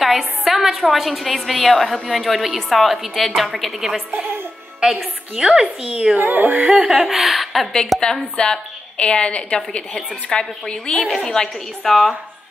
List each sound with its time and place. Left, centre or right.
0.4 s a woman's voice: centre
4.8 s a woman's voice: centre
6.1 s a sound: right
6.5 s a woman's voice: centre
8.4 s a woman's voice: left